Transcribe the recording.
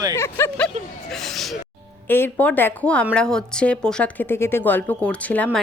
এরপর দেখো আমরা হচ্ছে প্রসাদ খেতে খেতে গল্প করছিলাম।